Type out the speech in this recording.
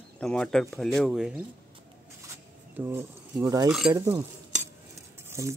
टमाटर फले हुए हैं, तो गुड़ाई कर दो।